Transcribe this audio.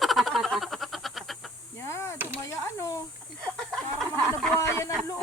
Yan, tumaya ano. Para mga nabuhayan ng loob.